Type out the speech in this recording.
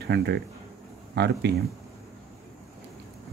800 RPM.